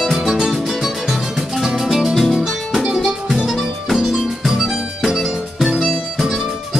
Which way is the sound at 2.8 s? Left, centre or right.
Right.